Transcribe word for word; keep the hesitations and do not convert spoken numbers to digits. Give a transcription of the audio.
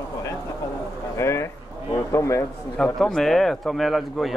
É, o Tomé do É o Tomé, o Tomé lá de Goiânia.